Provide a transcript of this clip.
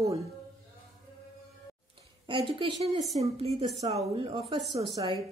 Education is simply the soul of a society.